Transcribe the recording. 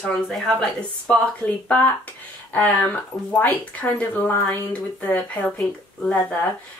They have like this sparkly back, white kind of lined with the pale pink leather,